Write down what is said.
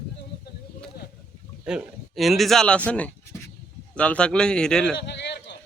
হিন্দি জাল আছে নি? জাল থাকলে হিরেলে।